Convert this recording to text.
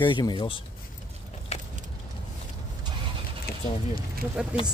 Tomatoes. What's on here? Look at this.